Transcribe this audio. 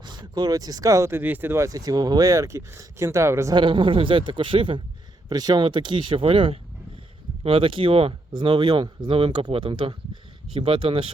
Коротше, скаути 220, ВВРки, кентаври. Зараз можна взяти таку шифен. Причому такі, що поняв? Отакі о, з новим капотом. То хіба то не.